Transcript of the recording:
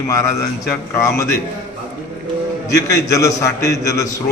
महाराजांच्या काळामध्ये जे काही जलसाठे, जलस्रोत.